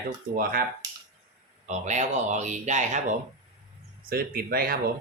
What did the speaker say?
ทุกตัวครับ ออกแล้วก็ออกอีกได้ครับผม ซื้อติดไว้ครับผม